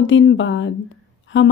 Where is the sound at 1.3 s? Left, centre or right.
Left.